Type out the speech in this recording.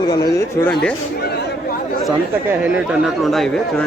చూడండి, సంతకే హైలైట్ అన్నట్లు ఉన్నాయి ఇవి. చూడండి.